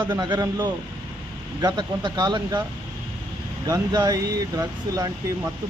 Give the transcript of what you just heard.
నగరంలో గత కొంతకాలంగా గంజాయి, డ్రగ్స్ లాంటి మత్తు